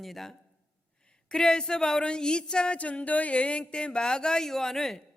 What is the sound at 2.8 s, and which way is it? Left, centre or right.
A woman's voice, left.